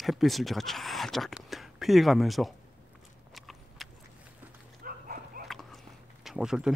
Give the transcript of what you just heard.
햇빛을 제가 살짝 피해가면서 참 어쩔 때는.